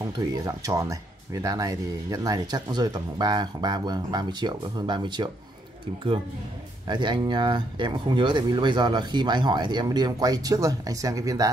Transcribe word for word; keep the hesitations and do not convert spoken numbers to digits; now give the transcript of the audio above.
Phong thủy dạng tròn này. Viên đá này thì nhẫn này thì chắc cũng rơi tầm khoảng ba khoảng ba ba mươi triệu, có hơn ba mươi triệu kim cương. Đấy thì anh em cũng không nhớ, tại vì bây giờ là khi mà anh hỏi thì em mới đi em quay trước thôi, anh xem cái viên đá.